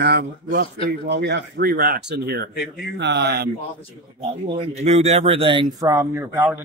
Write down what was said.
Have roughly, well, we have three racks in here. That will include everything from your power.